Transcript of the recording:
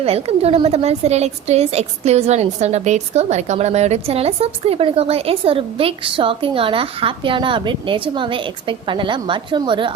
Welcome to நம்ம Tamil serial express. Exclusive and instant அப்டேட்ஸ்க்கு மறக்காம நம்ம யூடியூப் சேனலை சப்ஸ்கிரைப் பண்ணிக்கோங்க. எஸ், ஒரு பிக் ஷாக்கிங்கான ஹாப்பியான அப்டேட். நிஜமாவே எக்ஸ்பெக்ட் பண்ணல. மற்றும் ஒரு